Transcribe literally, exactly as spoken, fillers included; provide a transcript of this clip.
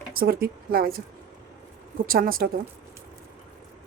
असं वरती लावायचं. खूप छान नाश्ता होतो.